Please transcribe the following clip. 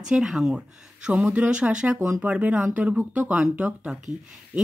মাছের হাঙর। সমুদ্র শশা কোন পর্বের অন্তর্ভুক্ত? কণ্টকত্বকী।